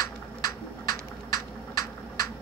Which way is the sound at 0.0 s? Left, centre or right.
Left.